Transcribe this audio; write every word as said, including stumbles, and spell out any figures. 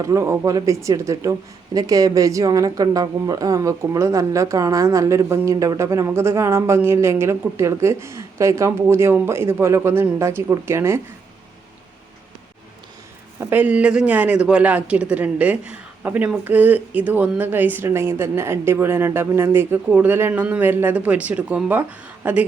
പോലെ പിച്ചെടുത്തിട്ടും പിന്നെ കേബേജും അങ്ങനെയൊക്കെ ഉണ്ടാക്കുമ്പോൾ വെക്കുമ്പോൾ നല്ല കാണാൻ നല്ലൊരു ഭംഗിയുണ്ടാവും കേട്ടോ. അപ്പോൾ നമുക്കിത് കാണാൻ ഭംഗിയില്ലെങ്കിലും കുട്ടികൾക്ക് കഴിക്കാൻ പൂതിയാവുമ്പോൾ ഇതുപോലൊക്കെ ഒന്ന് ഉണ്ടാക്കി കൊടുക്കുകയാണ്. അപ്പോൾ എല്ലാതും ഞാൻ ഇതുപോലെ ആക്കിയെടുത്തിട്ടുണ്ട്. അപ്പോൾ നമുക്ക് ഇത് ഒന്ന് കഴിച്ചിട്ടുണ്ടെങ്കിൽ തന്നെ അടിപൊളിയാണ് കേട്ടോ. പിന്നെ എന്തൊക്കെ കൂടുതൽ എണ്ണ ഒന്നും വരില്ല, അത് പൊരിച്ചെടുക്കുമ്പോൾ അധികം.